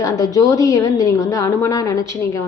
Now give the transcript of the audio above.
அந்த ஜோதியை வந்து நீங்கள் வந்து அனுமனாக நினச்சி நீங்கள்.